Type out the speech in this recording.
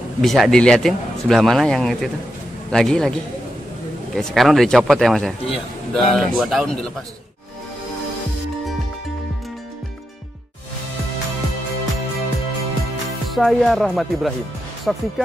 Bisa diliatin sebelah mana yang itu tuh? Lagi, lagi. Oke, sekarang udah dicopot ya Mas ya? Iya, udah 2 tahun dilepas. Saya Rahmat Ibrahim. Saksikan.